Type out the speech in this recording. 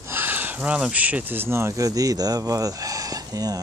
Random shit is not good either, but yeah.